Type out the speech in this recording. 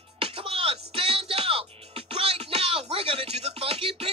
Come on, stand up. Right now, we're gonna do the funky.